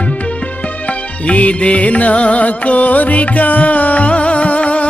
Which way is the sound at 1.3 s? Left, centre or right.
Left.